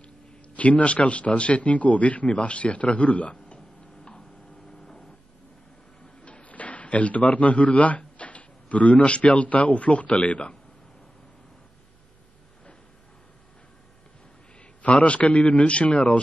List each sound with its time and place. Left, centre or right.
0.6 s a man's voice: left
2.2 s a man's voice: left
4.1 s a sound: left
6.2 s sliding door: left
6.5 s speech: left
8.0 s drawer open or close: left
9.1 s a man's voice: left
14.8 s a man's voice: left